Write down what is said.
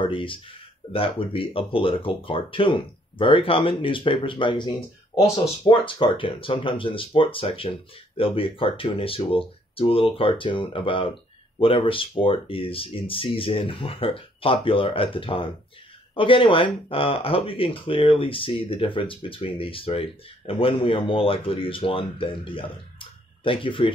Parties, that would be a political cartoon. Very common, newspapers, magazines, also sports cartoons. Sometimes in the sports section, there'll be a cartoonist who will do a little cartoon about whatever sport is in season or popular at the time. Okay, anyway, I hope you can clearly see the difference between these three and when we are more likely to use one than the other. Thank you for your